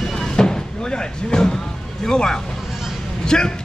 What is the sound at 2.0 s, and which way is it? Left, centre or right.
Speech, centre.